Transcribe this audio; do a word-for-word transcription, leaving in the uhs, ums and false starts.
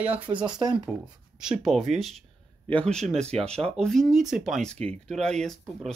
Jahwe Zastępów. Przypowieść Jahuszy Mesjasza o winnicy pańskiej, która jest po prostu